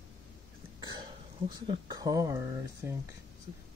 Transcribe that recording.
Looks like a car, I think.